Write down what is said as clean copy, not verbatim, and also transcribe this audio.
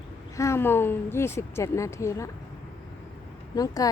5 โมง 27 นาทีละ น้องกาย